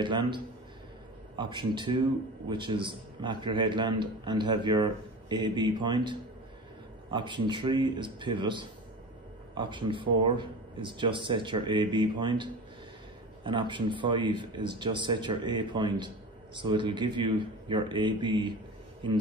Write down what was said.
Headland. Option 2, which is map your headland and have your AB point. Option 3 is pivot. Option 4 is just set your AB point. And option 5 is just set your A point. So it'll give you your AB in